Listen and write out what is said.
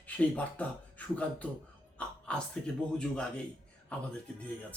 সেই বার্তা সুকান্ত আজ থেকে বহু যুগ আগেই আমাদেরকে দিয়ে গেছে।